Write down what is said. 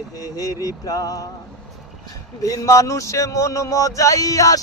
হেরি প্রাণ। ভিন মানুষে মন মজাইয়া।